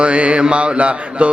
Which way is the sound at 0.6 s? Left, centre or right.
Right.